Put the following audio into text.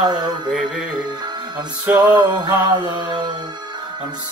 Hollow, baby. I'm so hollow. I'm